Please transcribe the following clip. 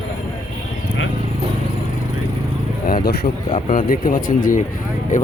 দর্শক, আপনারা দেখতে পাচ্ছেন যে।